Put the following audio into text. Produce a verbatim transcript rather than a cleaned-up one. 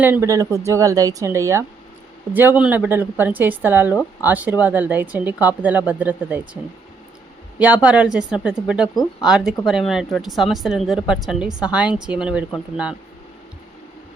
లేని బిడ్డలకు ఉద్యోగాలు దయచేయండి అయ్యా. ఉద్యోగం ఉన్న బిడ్డలకు పనిచేయ స్థలాల్లో ఆశీర్వాదాలు దయచేయండి, కాపుదల, భద్రత దయచేయండి. వ్యాపారాలు చేసిన ప్రతి బిడ్డకు ఆర్థికపరమైనటువంటి సమస్యలను దూరపరచండి, సహాయం చేయమని వేడుకుంటున్నాను.